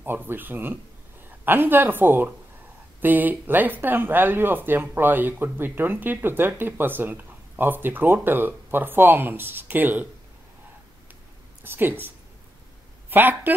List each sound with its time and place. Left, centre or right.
0.0 s speech: right
11.6 s speech: right
13.1 s speech: right